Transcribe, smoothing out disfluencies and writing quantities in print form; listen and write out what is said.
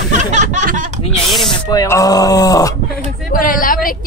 Niña Iris me puede llevar. Oh. Sí, por el hambre.